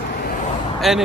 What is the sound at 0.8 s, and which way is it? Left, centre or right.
Speech, centre.